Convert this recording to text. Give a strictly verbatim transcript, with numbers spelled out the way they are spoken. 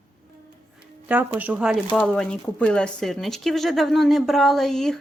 Також у Галі Балуваній купила сирнички, вже давно не брала їх.